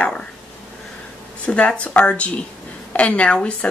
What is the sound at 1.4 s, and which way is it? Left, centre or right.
Speech, centre.